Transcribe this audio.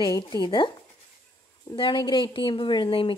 Great ചെയ്ത് ഇതാണ് ഈ ഗ്രേറ്റ് ചെയ്യുമ്പോൾ വീഴുന്ന ഈ.